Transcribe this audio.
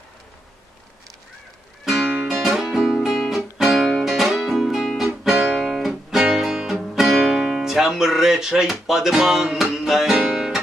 Цямрэчай падманнай.